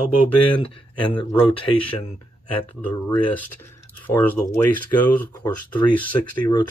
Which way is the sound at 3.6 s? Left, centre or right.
Centre.